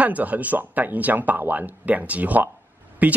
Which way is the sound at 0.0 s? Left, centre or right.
Right.